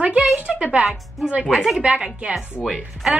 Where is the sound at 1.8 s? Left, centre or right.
Right.